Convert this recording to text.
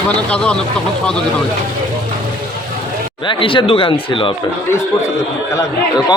কাজে অনেক তখন সহযোগিতা হয়েছে। ভাইয়া, কিসের দোকান ছিল আপনার? স্পোর্টস খেলা।